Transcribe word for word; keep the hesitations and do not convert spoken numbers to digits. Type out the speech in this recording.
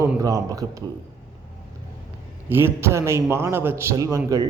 பதினொன்றாம் வகுப்பு. இத்தனை மாணவ செல்வங்கள்.